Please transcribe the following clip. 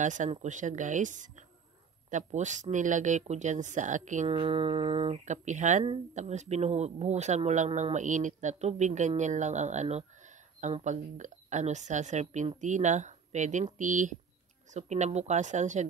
Hugasan ko siya, guys. Tapos nilagay ko dyan sa aking kapihan. Tapos binuhusan mo lang ng mainit na tubig. Ganyan lang ang ano, ang pag ano sa serpentina. Pwedeng tea. So kinabukasan siya.